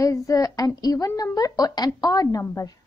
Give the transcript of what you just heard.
Is an even number or an odd number?